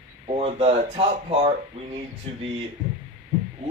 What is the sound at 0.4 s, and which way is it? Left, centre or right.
Speech, right.